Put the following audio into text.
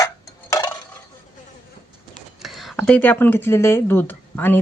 आता इथे आपण घेतलेले दूध आणि